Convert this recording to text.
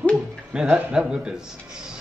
Whew. Man, that whip is